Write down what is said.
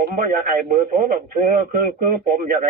ผมบ่อยากให้เบอร์โทรหรอก คือผมอยากให้